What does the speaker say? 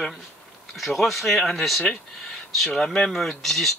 Je referai un essai sur la même distance.